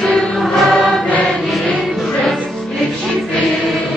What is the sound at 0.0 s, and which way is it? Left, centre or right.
Music, centre.